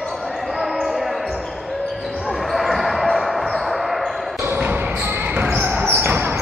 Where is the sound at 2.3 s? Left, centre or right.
Centre.